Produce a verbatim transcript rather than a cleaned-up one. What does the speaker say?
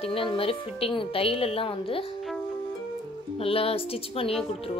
பார்த்திங்கன்னா இந்த மாதிரி ஃபிட்டிங் தையலெல்லாம் வந்து நல்லா ஸ்டிச் பண்ணியே கொடுத்துருவாங்க.